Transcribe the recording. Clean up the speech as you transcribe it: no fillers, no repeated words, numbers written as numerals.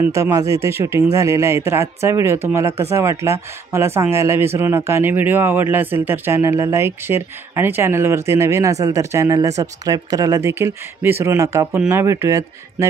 माझं इथे शूटिंग झालेलं आहे. तर आजचा व्हिडिओ तुम्हाला कसा वाटला मला सांगायला विसरू नका आणि व्हिडिओ आवडला असेल तर चॅनलला लाईक, शेअर आणि चॅनलवरती नवीन असेल तर चॅनलला सबस्क्राईब करायला देखील विसरू नका. पुन्हा भेटूयात.